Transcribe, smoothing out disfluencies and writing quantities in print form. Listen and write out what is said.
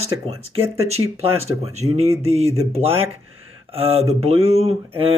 Ones. Get the cheap plastic ones. You need the black, the blue,